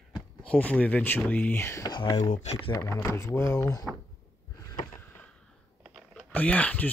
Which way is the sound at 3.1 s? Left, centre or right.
Left.